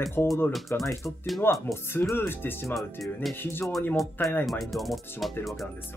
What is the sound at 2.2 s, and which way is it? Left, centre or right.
Speech, left.